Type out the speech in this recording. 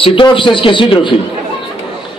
Συντρόφισσες και σύντροφοι,